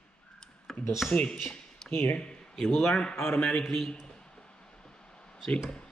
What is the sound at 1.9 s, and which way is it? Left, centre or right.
Speech, left.